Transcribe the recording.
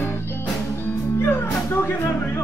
いや、時なのよ。